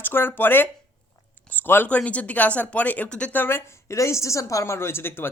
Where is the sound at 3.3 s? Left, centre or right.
Left.